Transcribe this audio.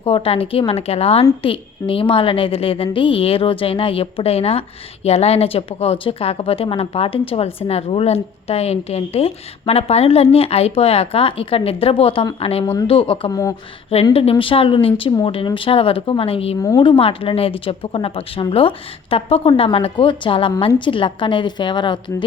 చెప్పుకోవటానికి మనకి ఎలాంటి నియమాలు అనేది లేదండి. ఏ రోజైనా ఎప్పుడైనా ఎలా అయినా చెప్పుకోవచ్చు. కాకపోతే మనం పాటించవలసిన రూల్ అంతా ఏంటి అంటే, మన పనులన్నీ అయిపోయాక ఇక్కడ నిద్రపోతాం అనే ముందు ఒక 2 నిమిషాల నుంచి 3 నిమిషాల వరకు మనం ఈ 3 మాటలు అనేది చెప్పుకున్న పక్షంలో తప్పకుండా మనకు చాలా మంచి లక్ అనేది ఫేవర్ అవుతుంది.